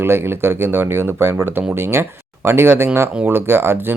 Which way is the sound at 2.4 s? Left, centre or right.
Right.